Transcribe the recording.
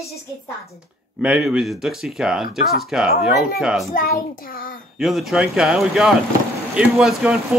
Let's just get started. Maybe it was the Dixie car, Dixie's car, the old car. Train car. You're on the train car, we're going. Everyone's going forward.